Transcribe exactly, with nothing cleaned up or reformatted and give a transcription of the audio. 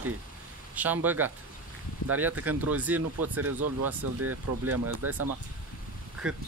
Și am băgat. Dar iată că într-o zi nu poți să rezolvi o astfel de problemă. Îți dai seama cât